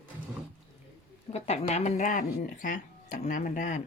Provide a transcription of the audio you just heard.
ก็ตักน้ำมันราดนะคะ ตักน้ำมันราด